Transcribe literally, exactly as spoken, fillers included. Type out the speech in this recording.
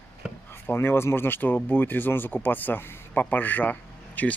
Вполне возможно, что будет резон закупаться попозже, через